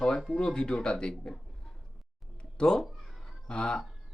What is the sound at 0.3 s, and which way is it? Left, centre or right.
Speech, centre.